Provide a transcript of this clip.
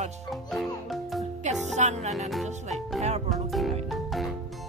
Get sun and I'm just like terrible looking right now.